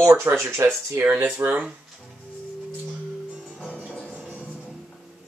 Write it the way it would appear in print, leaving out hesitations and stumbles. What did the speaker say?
Four treasure chests here in this room.